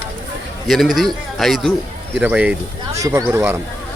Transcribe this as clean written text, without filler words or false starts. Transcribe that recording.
8/5/25 శుభ గురువారం.